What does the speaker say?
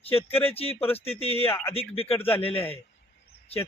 शेतकऱ्याची परिस्थिती ही अधिक बिकट झालेली आहे.